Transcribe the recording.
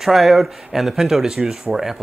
triode, and the pentode is used for